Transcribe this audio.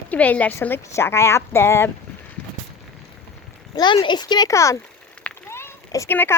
Gibi eller salık, şaka yaptım. Lan eski mekan. Eski mekan.